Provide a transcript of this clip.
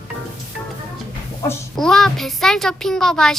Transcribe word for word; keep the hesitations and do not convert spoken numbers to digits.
우와, 뱃살 접힌 거 봐.